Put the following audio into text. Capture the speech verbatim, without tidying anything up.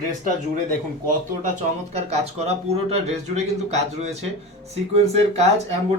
ড্রেসটা জুড়ে দেখুন কতটা চমৎকার কাজ করা, পুরোটা ড্রেস জুড়ে কিন্তু কাজ রয়েছে, সিকোয়েন্সের কাজ।